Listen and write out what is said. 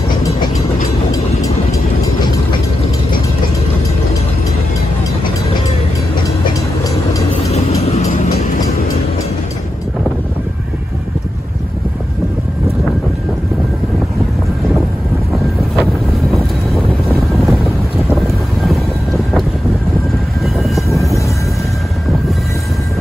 (no speech)